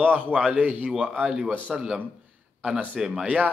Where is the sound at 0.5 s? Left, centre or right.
Right.